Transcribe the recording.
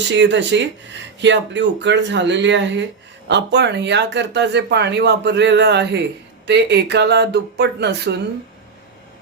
तशी ही आपली उकड झालेली आहे. आपण याकरता जे पाणी वापरलेलं आहे ते एकाला दुप्पट नसून.